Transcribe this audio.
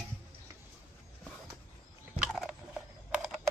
(no speech)